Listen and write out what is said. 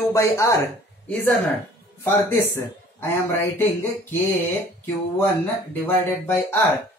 By R, is or not? For this I am writing K Q1 divided by R.